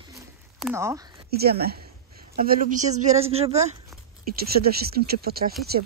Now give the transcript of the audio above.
No, idziemy. A wy lubicie zbierać grzyby? I czy przede wszystkim, czy potraficie?